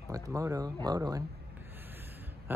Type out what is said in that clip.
With the motoing.